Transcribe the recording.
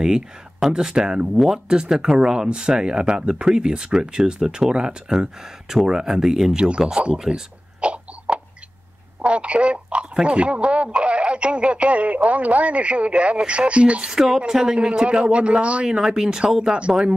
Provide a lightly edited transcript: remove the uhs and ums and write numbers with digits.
Understand what does the Quran say about the previous scriptures, the Torah and the Injil Gospel, please. Okay. Thank you. Go, I think, okay, online if you have access. You stop telling me to go online. I've been told that by